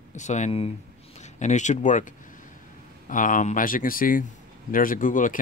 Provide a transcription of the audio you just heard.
So and it should work. As you can see, there's a Google account.